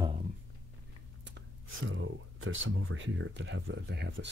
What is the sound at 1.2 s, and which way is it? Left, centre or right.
Speech, right.